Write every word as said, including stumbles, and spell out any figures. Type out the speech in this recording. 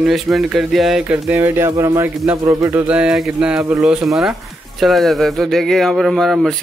Investment कर दिया है। करते हैं वेट यहाँ पर हमारा कितना प्रॉफिट होता है या कितना यहाँ पर लॉस हमारा चला जाता है। तो देखिए यहाँ पर हमारा।